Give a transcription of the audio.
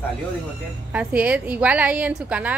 Salió, dijo aquel. Así es, igual ahí en su canal.